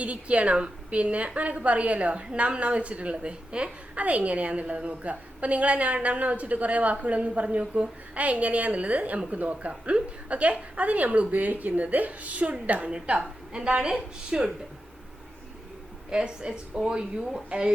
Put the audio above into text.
ഇരിക്കണം, പിന്നെ അങ്ങനെയൊക്കെ പറയുമല്ലോ ണം ണം വെച്ചിട്ടുള്ളത്. അതെങ്ങനെയാന്നുള്ളത് നോക്കുക. അപ്പം നിങ്ങൾ തന്നെ ണം ണം വെച്ചിട്ട് കുറേ വാക്കുകളൊന്ന് പറഞ്ഞു നോക്കൂ. അത് എങ്ങനെയാന്നുള്ളത് നമുക്ക് നോക്കാം. ഓക്കെ, അതിന് നമ്മൾ ഉപയോഗിക്കുന്നത് ഷുഡാണ് കേട്ടോ. എന്താണ് should? SHOULD.